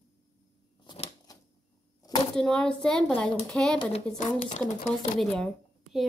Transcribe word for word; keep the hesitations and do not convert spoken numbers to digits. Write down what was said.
You do not understand, but I don't care, but because I'm just gonna post the video. Here.